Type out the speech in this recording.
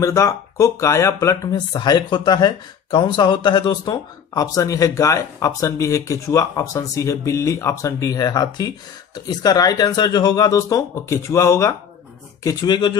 मृदा को कायापलट में सहायक होता है, कौन सा होता है दोस्तों? ऑप्शन ए है गाय, ऑप्शन बी है केचुआ, ऑप्शन सी है बिल्ली, ऑप्शन डी है हाथी। तो इसका राइट आंसर जो होगा दोस्तों वो केचुआ होगा। केचुए को जो